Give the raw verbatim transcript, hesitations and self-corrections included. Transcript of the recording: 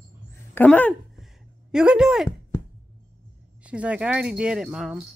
Come on. You can do it. She's like, I already did it, Mom.